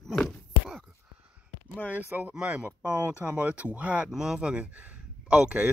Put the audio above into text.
Motherfucker. Man, so, man, my phone talking about it's too hot, the motherfucking. Okay,